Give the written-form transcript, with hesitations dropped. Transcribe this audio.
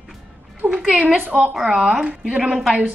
Okay, Miss Okra. Dito naman tayo.